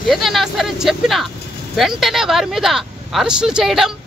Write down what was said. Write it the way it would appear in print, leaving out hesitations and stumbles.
ఏదైనా సరే చెప్పినా వెంటనే వారి మీద అరెస్టులు చేయడం.